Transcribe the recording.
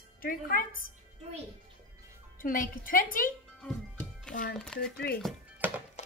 Three cards? Three. To make 20? 1, 2, 3.